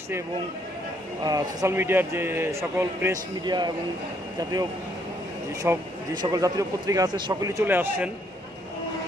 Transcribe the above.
এবং সোশ্যাল মিডিয়ার যে সকল প্রেস মিডিয়া এবং জাতীয় যে সকল জাতীয় পত্রিকা আছে সকলেই চলে আসছেন।